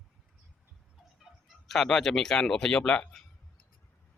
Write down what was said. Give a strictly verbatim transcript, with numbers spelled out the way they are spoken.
คาดว่าจะมีการอพยพแล้ว